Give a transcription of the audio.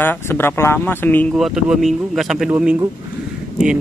Seberapa lama, seminggu atau 2 minggu, nggak sampai 2 minggu. Ini.